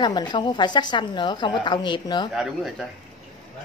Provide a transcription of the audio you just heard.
Là mình không có phải sát sanh nữa, không có tạo nghiệp nữa. Dạ đúng rồi cha.